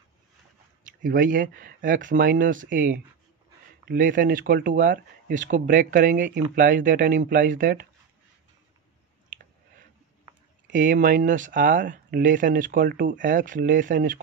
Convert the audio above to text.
वही है x minus a less than equal to r, इसको break करेंगे, implies that and implies that a minus r less than equal to x less than।